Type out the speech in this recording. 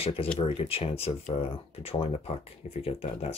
Has a very good chance of controlling the puck if you get that.